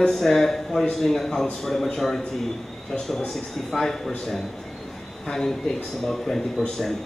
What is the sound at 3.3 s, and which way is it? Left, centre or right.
Speech, centre.